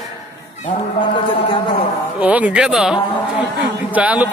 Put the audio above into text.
Oh, enggak toh. Jangan lupa.